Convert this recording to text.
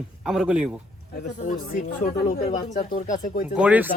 আমরা কইলে হইব। ও সিট ছোট লোকের বাচ্চা তোর কাছে কইতে। গরিব।